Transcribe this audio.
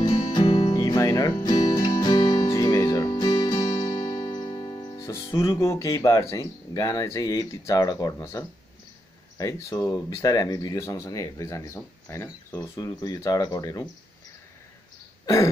E minor, G major. So सुरुको केही बार चाहिँ गाना चाहिँ यही चारवटा कर्डमा छ है। सो बिस्तारै हामी भिडियो सँगसँगै हेर्दै जानेछौँ हैन। सो सुरुको यो चारवटा कर्ड हेरौँ।